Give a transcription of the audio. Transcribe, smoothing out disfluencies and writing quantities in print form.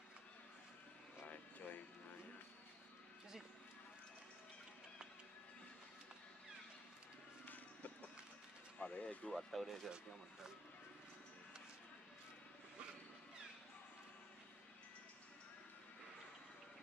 ហើយជួយណា អត់ទេគ្រូអត់ទៅទេខ្ញុំមិនទៅ។